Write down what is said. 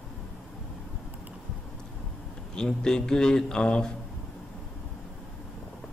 Integrate of.